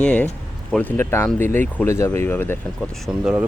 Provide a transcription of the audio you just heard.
নিয়ে পলিথিনটা টান দিলেই খুলে যাবে এইভাবে। দেখেন কত সুন্দরভাবে।